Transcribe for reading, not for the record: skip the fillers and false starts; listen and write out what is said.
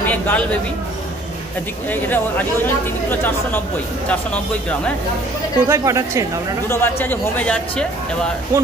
মেয়ে girl baby, এটা আজকে ওজন 3 কিলো 490 গ্রাম। হ্যাঁ, কোথায় পাঠাচ্ছেন আপনারা? দুটো বাচ্চা যে হোমে যাচ্ছে। এবার কোন?